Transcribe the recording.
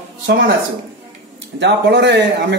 ସମାନ ଆସିବ, ଯାହା ଫଳରେ ଆମେ।